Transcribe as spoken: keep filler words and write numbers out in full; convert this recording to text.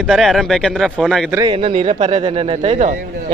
ಇದ್ದಾರೆ. ಯಾರನ್ನ ಬೇಕಂದ್ರೆ ಫೋನ್ ಆಗಿದ್ರೆ. ಏನೋ ನೀರೇ ಪರ್ಯದ ಏನೈತೆ ಇದು?